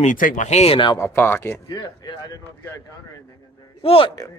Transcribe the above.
Me take my hand out my pocket. Yeah, I didn't know if you got a gun or anything in there. What?